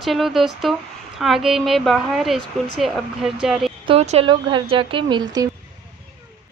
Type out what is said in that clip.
चलो दोस्तों, आ गई मैं बाहर स्कूल से, अब घर जा रही। तो चलो घर जाके मिलती हूँ।